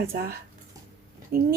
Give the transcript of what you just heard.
จ้ะ